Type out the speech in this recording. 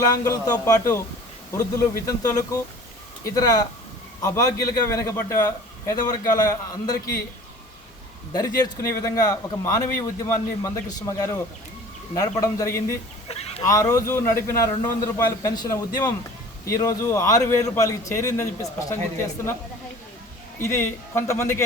వికలాంగులతో పాటు వృద్ధులు, వితంతువులకు, ఇతర అభాగ్యులుగా వెనకబడ్డ పేద వర్గాల అందరికీ దరి చేర్చుకునే విధంగా ఒక మానవీయ ఉద్యమాన్ని మందకృష్ణ గారు నడపడం జరిగింది. ఆ రోజు నడిపిన 200 రూపాయల పెన్షన్ ఉద్యమం ఈరోజు 6,000 రూపాయలకి చేరిందని చెప్పి స్పష్టంగా గుర్తు చేస్తున్నాం. ఇది కొంతమందికి.